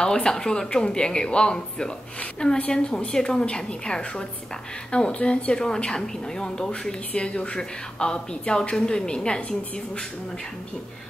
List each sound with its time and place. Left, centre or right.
0.0 s a woman's voice: centre
7.1 s a woman's voice: left